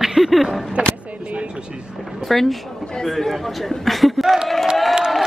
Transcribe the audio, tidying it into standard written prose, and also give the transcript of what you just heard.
Did I say league? Fringe. Yeah.